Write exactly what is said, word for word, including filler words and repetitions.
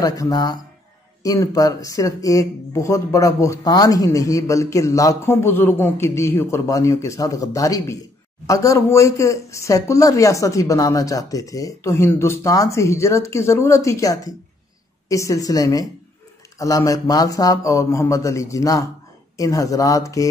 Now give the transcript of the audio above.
रखना इन पर सिर्फ एक बहुत बड़ा बोहतान ही नहीं, बल्कि लाखों बुज़ुर्गों की दी हुई कुर्बानियों के साथ गद्दारी भी है। अगर वो एक सेकुलर रियासत ही बनाना चाहते थे तो हिंदुस्तान से हिजरत की ज़रूरत ही क्या थी? इस सिलसिले में अल्लामा इकबाल साहब और मोहम्मद अली जिन्ना, इन हजरात के।